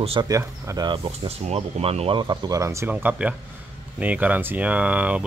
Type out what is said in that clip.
Full set ya, ada boxnya semua, buku manual, kartu garansi lengkap ya. Ini garansinya.